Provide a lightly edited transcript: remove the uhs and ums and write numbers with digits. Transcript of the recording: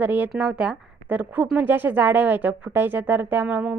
येत नव्हत्या, तर खूप म्हणजे अशा जाड्या व्हायच्या, फुटायच्या. तर त्यामुळे मग.